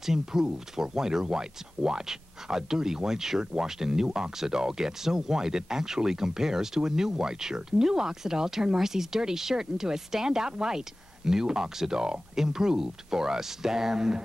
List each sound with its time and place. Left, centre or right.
0.0 s speech: centre